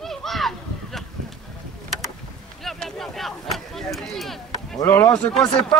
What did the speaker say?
Oh là là, c'est quoi ces pas?